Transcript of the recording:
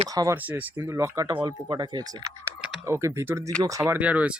খাবার শেষ, কিন্তু লক্কাটা অল্প কটা খেয়েছে। ওকে ভিতর দিকেও খাবার দেওয়া রয়েছে।